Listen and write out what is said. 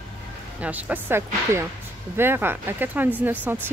Alors, je sais pas si ça a coupé. Hein. Vert à 99 centimes.